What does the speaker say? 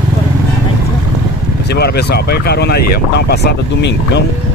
Vamos embora, pessoal. Pega carona aí. Vamos dar uma passada domingão.